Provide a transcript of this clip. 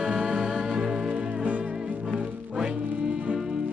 永。